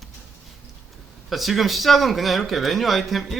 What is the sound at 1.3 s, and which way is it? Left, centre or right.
Speech, centre.